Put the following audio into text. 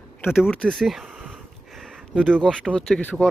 এটাতে উঠতেছি, যদিও কষ্ট হচ্ছে, কিছু করার।